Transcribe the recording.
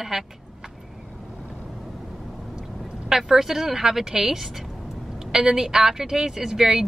Heck. At first it doesn't have a taste, and then the aftertaste is very